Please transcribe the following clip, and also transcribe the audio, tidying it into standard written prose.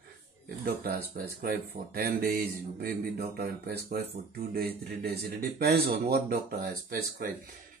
If doctor has prescribed for 10 days, maybe doctor will prescribe for 2 days, 3 days. It depends on what doctor has prescribed.